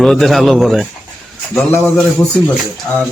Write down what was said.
রোদের আলো পড়ে। দল্লা বাজারের পশ্চিম পাশে। আর।